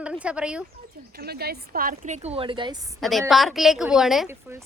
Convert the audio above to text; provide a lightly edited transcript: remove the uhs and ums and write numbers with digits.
പറയൂ. പാർക്കിലേക്ക് പോവാണ് ഗൈസ്. അതെ, പാർക്കിലേക്ക് പോവാണ്.